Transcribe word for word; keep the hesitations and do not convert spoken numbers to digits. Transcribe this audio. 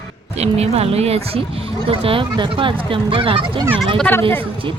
এমনি ভালোই আছি। তো যাই হোক, দেখো আজকে আমরা রাত্রে মেলায় চলে এসেছি।